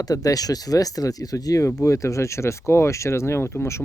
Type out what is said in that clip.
Десь щось вистрілить, і тоді ви будете вже через когось, через знайомих, тому що.